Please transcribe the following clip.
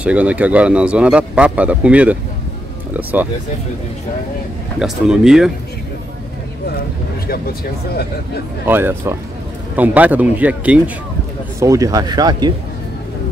Chegando aqui agora na zona da papa, da comida. Olha só. Gastronomia. Olha só. Tá um baita de um dia quente. Sol de rachar aqui.